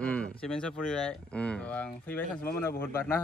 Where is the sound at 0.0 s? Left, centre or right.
Centre.